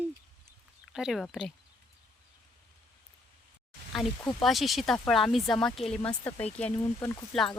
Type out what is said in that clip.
अरे बापरे. आणि खूप अशी सीताफळ आम्ही जमा केले मस्तपैकी आणि ऊन पण खूप लागत.